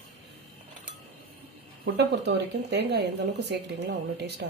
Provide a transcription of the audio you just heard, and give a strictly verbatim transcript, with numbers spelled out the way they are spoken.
புட்டை பொறுத்த வரைக்கும் தேங்காய் எந்த அளவுக்கு சேர்க்குறீங்களோ அவ்வளோ டேஸ்ட்டாக.